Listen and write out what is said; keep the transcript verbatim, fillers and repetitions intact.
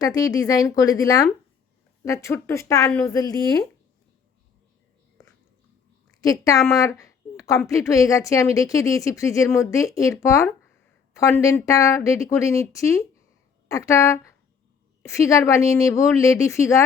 তাতেই ডিজাইন করে দিলাম একটা ছোট্ট স্টার নোজেল দিয়ে। কেকটা আমার কমপ্লিট হয়ে গেছে, আমি রেখে দিয়েছি ফ্রিজের মধ্যে। এরপর ফন্ডেন্টটা রেডি করে নিচ্ছি। একটা ফিগার বানিয়ে নেব, লেডি ফিগার।